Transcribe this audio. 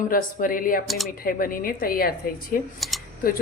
રસ ભરેલી આપણી મીઠાઈ બનીને તૈયાર થઈ છે. તો.